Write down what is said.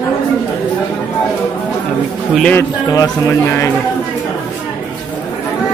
अभी खुले तो उसके बाद समझ में आएगा।